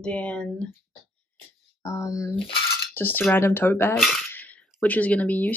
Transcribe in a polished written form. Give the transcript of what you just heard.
Then just a random tote bag, which is gonna be